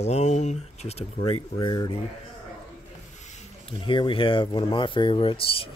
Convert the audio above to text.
Alone, just a great rarity. And here we have one of my favorites,